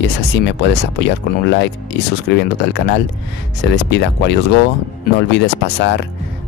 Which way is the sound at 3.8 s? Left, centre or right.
Left.